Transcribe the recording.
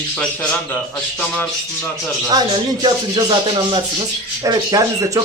Başaran da açıklamalar kısmında atarız. Aynen, linki atınca zaten anlarsınız. Evet, kendinize çok